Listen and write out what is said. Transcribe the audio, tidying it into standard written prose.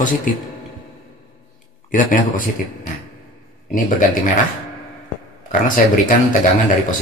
Positif. Kita pindah ke positif. Nah, ini berganti merah karena saya berikan tegangan dari positif.